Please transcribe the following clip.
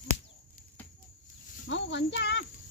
Mau còn cha.